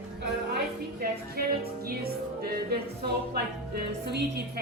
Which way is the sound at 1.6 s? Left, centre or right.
Right.